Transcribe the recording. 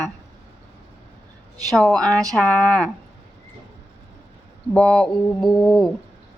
ชออาชา บออูบู